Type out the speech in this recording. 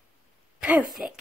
Perfect.